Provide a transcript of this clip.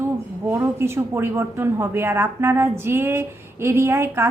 বড় কিছু পরিবর্তন হবে। আর আপনারা যে এরিয়ায় কাজ